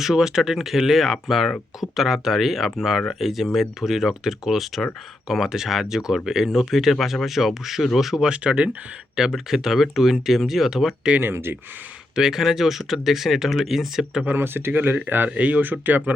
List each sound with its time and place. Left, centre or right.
0.0 s speech: centre
8.2 s speech: centre
9.1 s speech: centre
11.2 s speech: right
12.1 s speech: centre
14.3 s speech: right
14.7 s speech: right